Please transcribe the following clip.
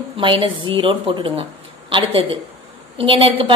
Minus 0ன்னு போட்டுடுங்க. அடுத்தது இங்க என்ன இருக்கு?